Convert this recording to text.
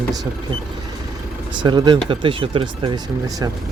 75. Серединка 1380.